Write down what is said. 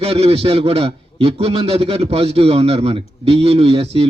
అధికారుల విషయాలు కూడా ఎక్కువ మంది అధికారులు పాజిటివ్గా ఉన్నారు మనకి. డిఈలు, ఎస్సీలు.